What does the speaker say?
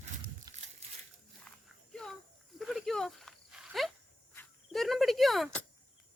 ഇത് പിടിക്കുവോ? ഇതൊരെണ്ണം പിടിക്കുവോ?